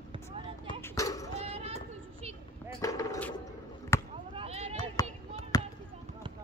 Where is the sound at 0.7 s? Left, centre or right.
Centre.